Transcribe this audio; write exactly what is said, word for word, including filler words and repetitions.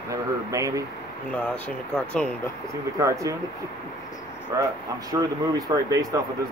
Never heard of Bambi? No, I seen the cartoon though. Seen the cartoon? Right. I'm sure the movie's probably based off of this.